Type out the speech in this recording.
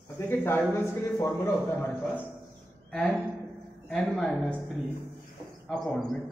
अब देखिए डायगोनल्स के लिए फॉर्मूला होता है हमारे पास n n minus 3 upon में।